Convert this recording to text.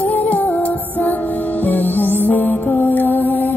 필요 없어. 배낭 메고 여행.